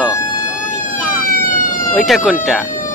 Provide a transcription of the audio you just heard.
ওইটা কোনটা?